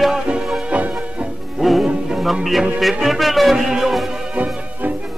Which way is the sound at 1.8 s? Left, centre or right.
Centre.